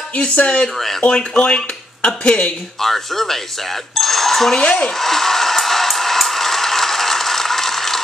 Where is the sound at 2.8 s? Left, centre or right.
Centre.